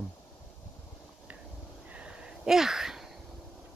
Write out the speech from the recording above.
Эх.